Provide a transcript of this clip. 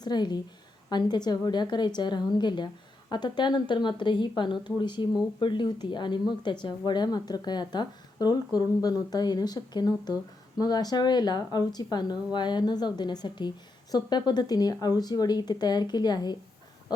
राहिली आणि त्याच्या वड्या करायच्या राहून गेल्या. आता त्यानंतर मात्र ही पानं थोडीशी मऊ पडली होती आणि मग त्याच्या वड्या मात्र काय आता रोल करून बनवता येणं शक्य नव्हतं. मग अशा वेळेला अळूची पानं वाया न जाऊ देण्यासाठी सोप्या पद्धतीने अळूची वडी इथे तयार केली आहे.